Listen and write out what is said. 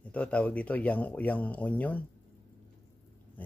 Ito, tawag dito, young onion.